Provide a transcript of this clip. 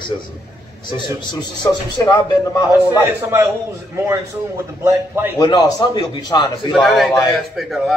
Racism. Some shit I've been to my whole life. Somebody who's more in tune with the black plight. Well, no, some people be trying to be like, that ain't the aspect that a lot.